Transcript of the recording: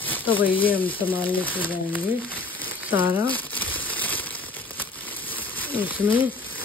तो भाई ये हम सामान लेके जाएंगे सारा उसमें।